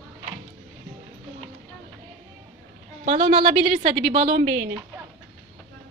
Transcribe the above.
Balon alabiliriz, hadi bir balon beğenin.